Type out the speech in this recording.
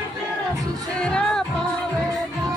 तेरा सुसेरा पावेगा।